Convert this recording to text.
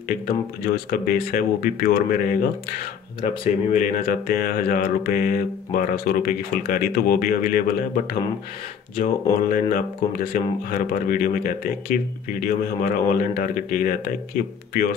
एकदम जो इसका बेस है वो भी प्योर में रहेगा। अगर आप सेमी में लेना चाहते हैं 1000 रुपये 1200 रुपये की फुलकारी तो वो भी अवेलेबल है। बट हम जो ऑनलाइन आपको जैसे हम हर बार वीडियो में कहते हैं कि वीडियो में हमारा ऑनलाइन टारगेट यही रहता है कि प्योर।